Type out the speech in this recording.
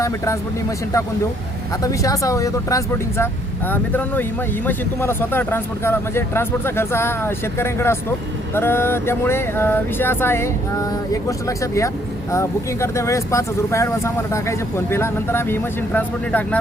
आम्ही ट्रान्सपोर्टनी मशीन टाकून देऊ. आता विषय असा येतो ट्रान्सपोर्टिंगचा. मित्रांनो, ही मशीन तुम्हाला स्वतः ट्रान्सपोर्ट करा, म्हणजे ट्रान्सपोर्टचा खर्च हा शेतकऱ्यांकडे असतो. तर त्यामुळे विषय असा आहे, एक गोष्ट लक्षात घ्या, बुकिंग करत्या वेळेस 5000 रुपये ॲडव्हान्स आम्हाला टाकायचे फोनपेला. नंतर आम्ही ही मशीन ट्रान्सपोर्टनी टाकणार.